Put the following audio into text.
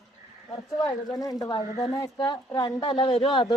കുറച്ച് വഴുതന ഉണ്ട്. വഴുതനയൊക്കെ രണ്ടില വരും. അത്.